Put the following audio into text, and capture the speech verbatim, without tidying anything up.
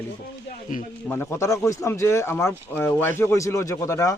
মানে কথাটা কইছিলাম যে আমার ওয়াইফে কইছিল যে কথাটা।